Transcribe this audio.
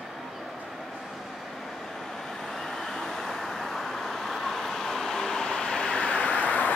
(no speech)